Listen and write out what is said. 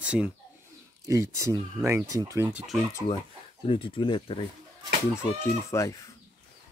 18, 19, 20, 21, 22, 23, 24, 25.